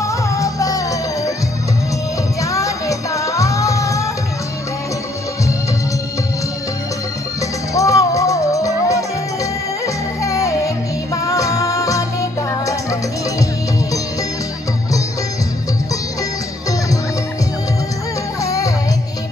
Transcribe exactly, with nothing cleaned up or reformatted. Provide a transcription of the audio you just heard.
मोहब्बत ये जानता ही नहीं। ओ दिल है कि मानता नहीं, दिल है कि।